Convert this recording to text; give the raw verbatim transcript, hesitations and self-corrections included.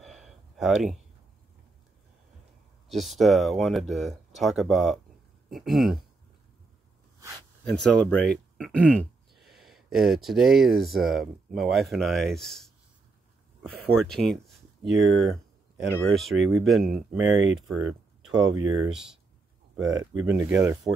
Howdy. Just uh, wanted to talk about and celebrate. uh, today is uh, my wife and I's fourteenth year anniversary. We've been married for twelve years, but we've been together fourteen.